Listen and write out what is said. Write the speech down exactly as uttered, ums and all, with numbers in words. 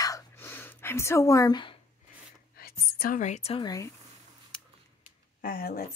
I'm so warm. It's, it's all right. It's all right. Uh, let's